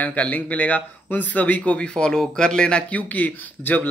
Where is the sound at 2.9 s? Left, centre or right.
Left.